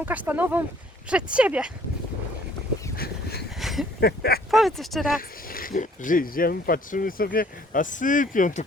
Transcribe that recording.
Kasztanową przed siebie. Powiedz jeszcze raz. Że idziemy, patrzymy sobie, a sypią tu.